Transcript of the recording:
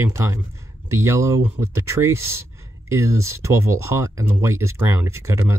Same time. The yellow with the trace is 12 volt hot and the white is ground. If you cut them at